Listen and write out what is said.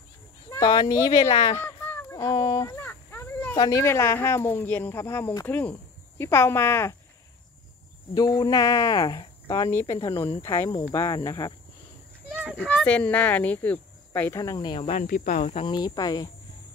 ตอนนี้เวลา อ๋อ ตอนนี้เวลา5 โมงเย็นครับ5 โมงครึ่งพี่เปามา ดูนา ตอนนี้เป็นถนนท้ายหมู่บ้านนะครับ เส้นหน้านี้คือไปท่านางแนวบ้านพี่เปาทางนี้ไป